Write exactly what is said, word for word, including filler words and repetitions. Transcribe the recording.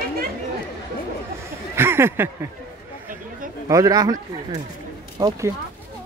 हजुर आफ्नो। ओके।